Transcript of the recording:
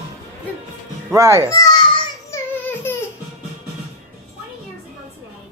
Raya. 20 years ago today.